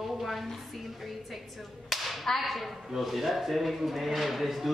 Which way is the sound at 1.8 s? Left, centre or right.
Centre.